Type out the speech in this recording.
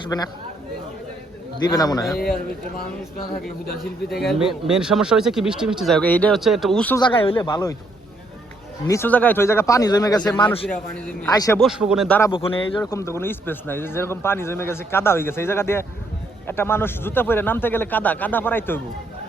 আসবে না, দিবে না মনে হয়। মানুষ না থাকলে হুদা শিল্পীতে গেল। মেন সমস্যা হয়েছে কি, বৃষ্টি মিষ্টি যাই হোক, এইটা হচ্ছে একটা উঁচু জায়গায় হইলে ভালো হইতো। নিচু জায়গায় তো ওই জায়গায় পানি জমে গেছে, মানুষ আইসে বসবো কোনে, দাঁড়াবো কোনে, এই যেরকম তো কোনো স্পেস নাই। যেরকম পানি জমে গেছে, কাদা হয়ে গেছে, এই জায়গা দিয়ে একটা মানুষ জুতা পরে নামতে গেলে কাদা কাদা পাড়াইতে হইব।